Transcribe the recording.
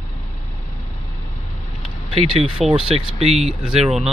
P246B09.